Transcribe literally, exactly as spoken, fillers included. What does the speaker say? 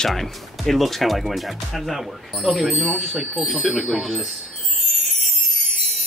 Chime. It looks kind of like a wind chime. How does that work? Okay, well then I'll just like pull something across just.